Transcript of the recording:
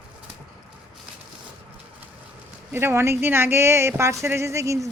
এটা অনেক দিন আগে পার্সেল এসেছে, কিন্তু।